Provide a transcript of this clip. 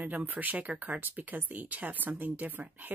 Them for shaker cards because they each have something different.